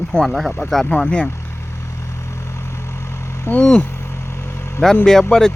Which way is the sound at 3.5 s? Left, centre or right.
Left.